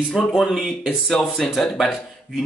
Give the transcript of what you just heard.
It's not only a self-centered, but you